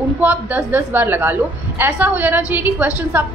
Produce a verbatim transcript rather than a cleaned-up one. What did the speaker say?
उनको आप दस दस बार लगा लो। ऐसा हो जाना चाहिए कि क्वेश्चंस आप।